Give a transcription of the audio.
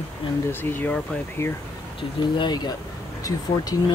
And this EGR pipe here. To do that, you got two 14